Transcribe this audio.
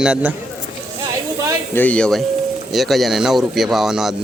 આજના. જોઈ લો ભાઈ, 1009 રૂપિયા ભાવવાનો આજનો.